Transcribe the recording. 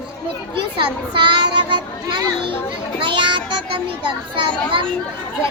మృత్యు సంసారవత్మని మయా తతమిదం సర్వం.